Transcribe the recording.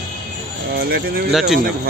Latin. Latin.